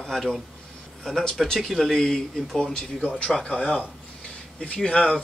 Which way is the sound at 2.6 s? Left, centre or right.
Centre.